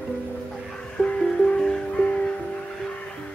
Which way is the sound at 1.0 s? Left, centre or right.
Left.